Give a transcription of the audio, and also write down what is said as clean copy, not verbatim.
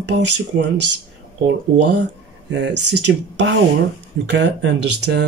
Power sequence or one system power, you can understand.